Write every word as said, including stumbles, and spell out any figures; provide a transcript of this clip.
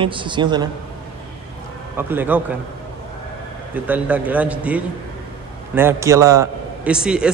Esse cinza, né? Olha que legal, cara. Detalhe da grade dele, né? Aquela... Esse,